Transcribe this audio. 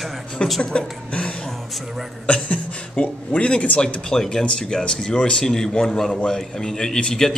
It wasn't broken, for the record. What do you think it's like to play against you guys? Because you always seem to be one run away. I mean, if you get the